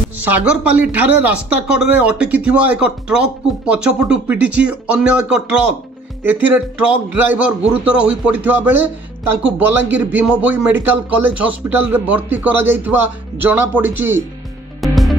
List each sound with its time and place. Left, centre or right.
0.2 s speech: centre
14.8 s music: centre